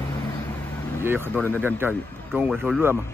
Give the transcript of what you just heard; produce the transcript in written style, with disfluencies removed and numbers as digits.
也有很多人在这钓鱼。中午的时候热嘛。